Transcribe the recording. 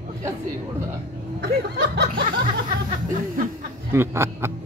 ¿Qué haces, gorda?